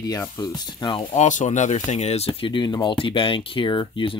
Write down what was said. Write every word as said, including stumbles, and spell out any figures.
amp boost. Now, also another thing is if you're doing the multi-bank here using